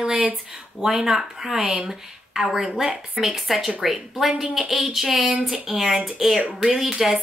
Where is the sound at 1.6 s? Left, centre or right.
Right.